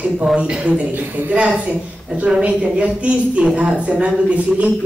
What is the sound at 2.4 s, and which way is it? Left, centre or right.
A man's voice, right.